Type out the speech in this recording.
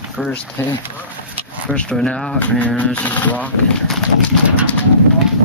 First one out, man, I was just walking.